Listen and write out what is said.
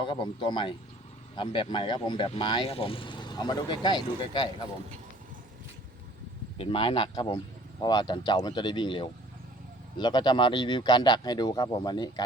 ครับผมตัวใหม่ ทำแบบใหม่ครับผมแบบไม้ครับผมเอามาดูใกล้ๆดูใกล้ๆครับผม เป็นไม้หนักครับผม เพราะว่าจันเจ้ามันจะได้วิ่งเร็ว แล้วก็จะมารีวิวการดักให้ดูครับผมวันนี้การ